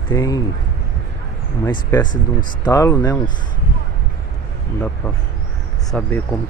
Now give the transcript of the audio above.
Tem uma espécie de uns talos, né? Não dá pra saber como.